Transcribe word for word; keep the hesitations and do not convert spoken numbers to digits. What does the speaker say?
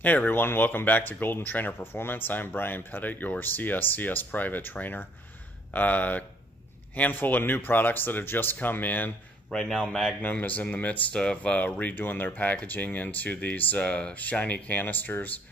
Hey everyone, welcome back to Golden Trainer Performance. I'm Brian Pettit, your C S C S private trainer. Uh, handful of new products that have just come in. Right now, Magnum is in the midst of uh, redoing their packaging into these uh, shiny canisters.